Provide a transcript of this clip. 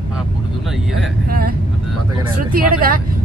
ආ පුරුදු වුණා ඊයේ නෑ. මතක නෑ. ශ්‍රුතියට.